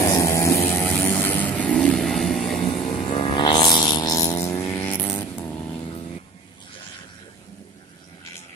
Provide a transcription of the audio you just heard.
(no speech)